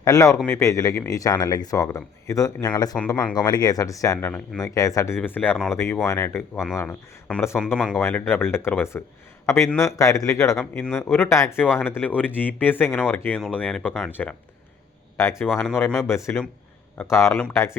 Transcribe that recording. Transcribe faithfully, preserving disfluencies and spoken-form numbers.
എല്ലാവർക്കും ഈ പേജിലേക്കും ഈ ചാനലിലേക്കും സ്വാഗതം. ഇത് ഞങ്ങളുടെ സ്വന്തം Angamaly K S R T C സ്റ്റാൻഡാണ്. ഇന്ന് K S R T C ബസ്സിൽ എറണാകുളത്തേക്ക് പോകാനായിട്ട് വന്നതാണ്. നമ്മുടെ സ്വന്തം അങ്കമാലി double decker bus. അപ്പോൾ ഇന്ന് കാര്യത്തിലേക്ക് കടക്കാം. ഇന്ന് ഒരു ടാക്സി വാഹനത്തിൽ ഒരു G P S എങ്ങനെ വർക്ക് ചെയ്യുന്നുള്ളത് ഞാനിപ്പോൾ കാണിച്ചു തരാം. ടാക്സി വാഹനം എന്ന് പറയുമ്പോൾ ബസ്സിലും കാറിലും ടാക്സി.